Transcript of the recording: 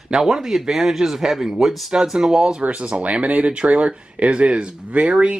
Now, one of the advantages of having wood studs in the walls versus a laminated trailer is it is very